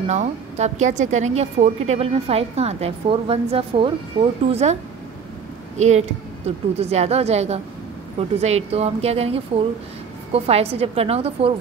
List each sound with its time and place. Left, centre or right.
0.1 s a woman's voice: right
5.8 s a woman's voice: right